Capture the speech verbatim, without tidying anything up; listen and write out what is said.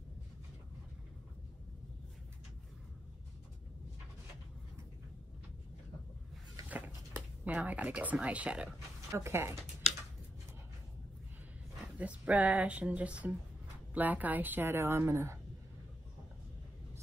Okay, now I gotta get some eyeshadow. Okay, I have this brush and just some black eyeshadow. I'm gonna